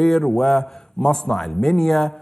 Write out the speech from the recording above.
ومصنع المنيا.